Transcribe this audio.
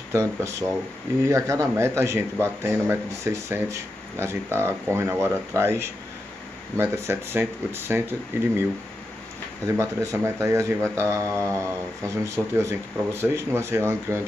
Tanto, pessoal. E a cada meta a gente batendo, meta de 600, a gente tá correndo agora atrás, meta de 700, 800 e de 1000. A gente batendo essa meta aí, a gente vai tá fazendo um sorteiozinho aqui pra vocês. Não vai ser uma grande